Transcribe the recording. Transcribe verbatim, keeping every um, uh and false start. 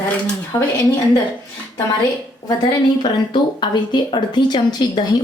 વધારે નહીં. હવે એની અંદર તમારે વધારે નહીં, પરંતુ આવી રીતે અડધી ચમચી દહીં.